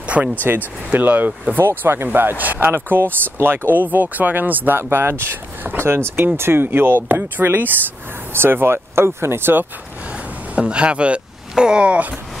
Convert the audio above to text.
printed below the Volkswagen badge. And of course, like all Volkswagens, that badge turns into your boot release. So if I open it up and have a